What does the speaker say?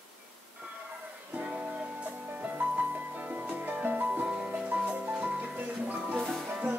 (no speech)